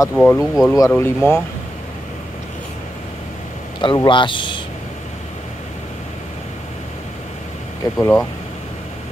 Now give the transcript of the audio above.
8 8 karo 5 13. Oke bolo.